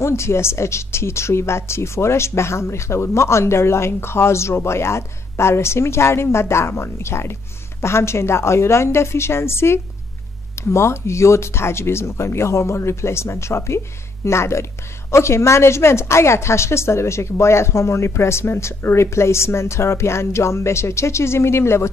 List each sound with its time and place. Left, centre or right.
0.0 s speech: left